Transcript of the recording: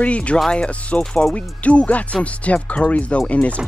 Pretty dry so far. We do got some Steph Currys though in this